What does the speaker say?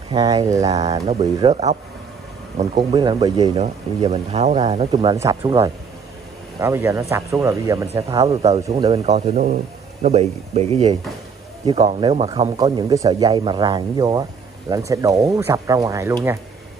Hai là nó bị rớt ốc. Mình cũng không biết là nó bị gì nữa. Bây giờ mình tháo ra, nói chung là nó sập xuống rồi. Đó, bây giờ nó sập xuống rồi, bây giờ mình sẽ tháo từ từ xuống để mình coi thử nó bị cái gì. Chứ còn nếu mà không có những cái sợi dây mà ràng vô á là nó sẽ đổ sập ra ngoài luôn nha.